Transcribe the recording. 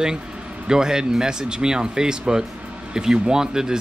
Go ahead and message me on Facebook if you want the